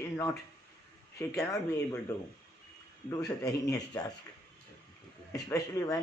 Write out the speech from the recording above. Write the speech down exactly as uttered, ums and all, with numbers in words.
Is not, she cannot be able to do such a heinous task, especially when.